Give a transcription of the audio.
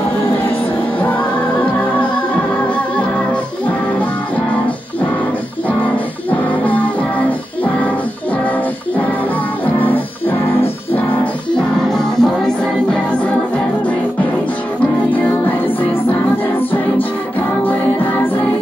Boys and girls of every age, when you like to see something strange, come with us.